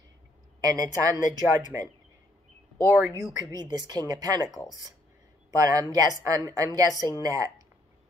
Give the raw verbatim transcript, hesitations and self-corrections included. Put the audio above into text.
And it's on the Judgment. Or you could be this King of Pentacles. But I'm guess I'm I'm guessing that.